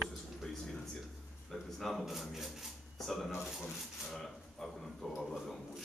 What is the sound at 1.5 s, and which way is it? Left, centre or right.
A man's voice, centre.